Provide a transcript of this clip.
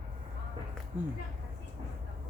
음.